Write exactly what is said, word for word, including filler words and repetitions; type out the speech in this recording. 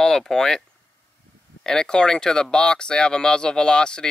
Hollow point. And according to the box, they have a muzzle velocity